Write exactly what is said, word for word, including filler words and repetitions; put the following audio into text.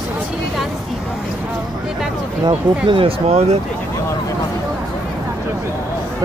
Na okupljanju smo ovdje.